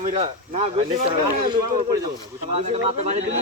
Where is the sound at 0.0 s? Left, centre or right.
Right.